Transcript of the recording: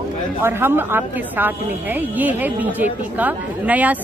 और हम आपके साथ में हैं। ये है बीजेपी का नया।